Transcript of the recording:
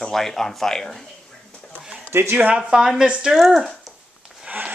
To light on fire. Did you have fun, mister?